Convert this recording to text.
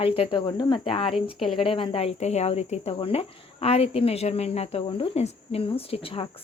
ಅಳತೆ ತೊಗೊಂಡು ಮತ್ತು 6 ಇಂಚ್ ಕೆಳಗಡೆ ಒಂದು ಅಳತೆ ಯಾವ ರೀತಿ ತೊಗೊಂಡೆ ಆ ರೀತಿ ಮೆಷರ್ಮೆಂಟ್ನ ತೊಗೊಂಡು ನೀವು ಸ್ಟಿಚ್.